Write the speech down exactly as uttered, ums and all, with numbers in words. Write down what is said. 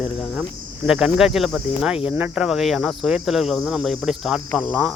இருக்காங்க. இந்த கண்காட்சியில் பார்த்தீங்கன்னா எண்ணற்ற வகையான சுயதொழில்களை வந்து நம்ம எப்படி ஸ்டார்ட் பண்ணலாம்.